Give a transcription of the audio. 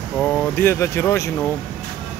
او دې ته چې راشي نو.